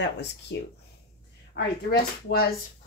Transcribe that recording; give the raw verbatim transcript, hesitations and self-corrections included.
That was cute. All right, the rest was